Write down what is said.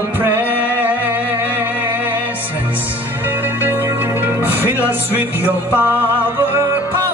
Presence. Fill us with your power.